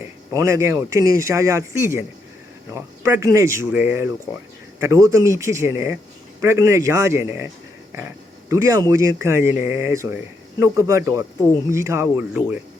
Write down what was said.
Born again ကိုထင်ထင်ရှားရှားသိချင်တယ်နော် pregnant ယူတယ်လို့ခေါ်တယ်သတို့သမီးဖြစ်ချင်တယ် pregnant ရချင်တယ်အဲဒုတိယမွေးခြင်းခံချင်တယ်ဆိုရင်နှုတ်ကပတ်တော်သိုမှီးထားဖို့လိုတယ်။